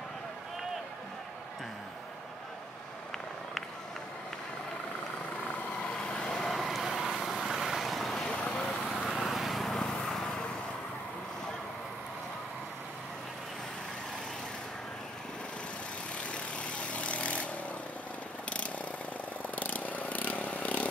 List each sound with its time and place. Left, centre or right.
5.9 s vehicle: centre
6.5 s vehicle: centre
8.2 s vehicle: centre
8.9 s vehicle: centre
16.2 s vehicle: left
19.5 s vehicle: left